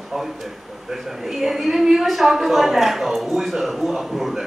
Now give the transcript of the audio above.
How is that? That's Yes, even we were shocked about that. Who approved that?